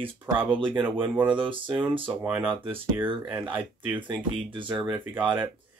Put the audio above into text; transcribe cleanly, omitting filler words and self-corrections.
He's probably going to win one of those soon, so why not this year? And I do think he'd deserve it if he got it.